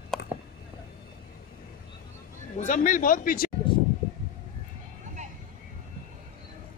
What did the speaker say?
मुजम्मिल बहुत पीछे।